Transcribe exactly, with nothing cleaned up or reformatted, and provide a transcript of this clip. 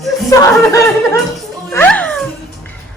Sonra.